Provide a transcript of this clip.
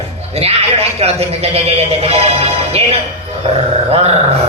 ಇದನ್ನ ಯಾರು ಹೆಂಗೆ ಕೇಳತ್ತೆ? ಏನು?